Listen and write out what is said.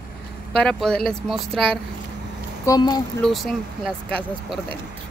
Para poderles mostrar cómo lucen las casas por dentro.